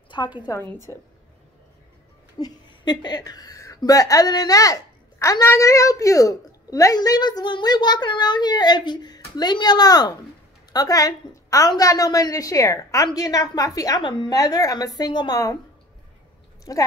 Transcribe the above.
Talking on YouTube. But other than that, I'm not gonna help you. Leave us when we're walking around here. If you leave me alone, okay? I don't got no money to share. I'm getting off my feet. I'm a mother. I'm a single mom. Okay.